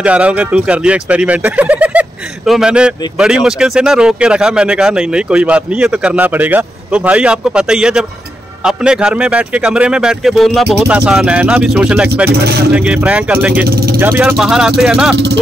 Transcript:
जा रहा हूँ कि तू कर लिया एक्सपेरिमेंट। तो मैंने बड़ी मुश्किल से ना रोक के रखा, मैंने कहा नहीं नहीं कोई बात नहीं, ये तो करना पड़ेगा। तो भाई आपको पता ही है, जब अपने घर में बैठ के, कमरे में बैठ के बोलना बहुत आसान है ना, अभी सोशल एक्सपेरिमेंट कर लेंगे, प्रैंक कर लेंगे। जब यार बाहर आते हैं ना तो।